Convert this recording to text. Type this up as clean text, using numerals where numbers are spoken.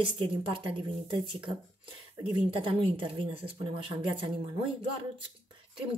Din partea divinității, că divinitatea nu intervine, să spunem așa, în viața nimănui, doar îți trimite.